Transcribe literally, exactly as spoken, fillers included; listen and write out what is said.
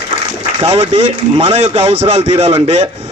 కాబట్టి మన యొక్క అవసరాలు తీరాలంటే.